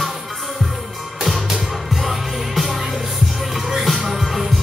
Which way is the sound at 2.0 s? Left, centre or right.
Centre.